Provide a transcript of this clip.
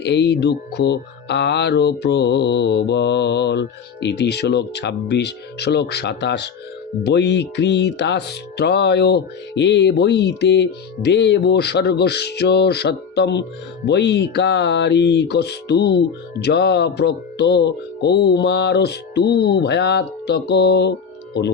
এই দুঃখ আরও প্রবল। ইতি শ্লোক 26। শ্লোক 27। বৈকৃতাস্ত্রয় এ বৈতে দেব স্বর্গশ্চ সত্যম বৈকারিকস্তু য প্রক্ত কৌমারস্তু ভয়াত্মক।